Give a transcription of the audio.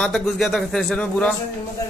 कहाँ तक घुस गया था थ्रेसर में पूरा?